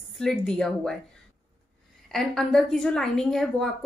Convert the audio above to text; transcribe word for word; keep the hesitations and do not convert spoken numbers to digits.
Slit दिया हुआ है। एंड अंदर की जो लाइनिंग है वो आपको।